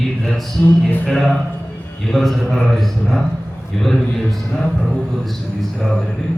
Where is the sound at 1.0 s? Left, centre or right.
Centre.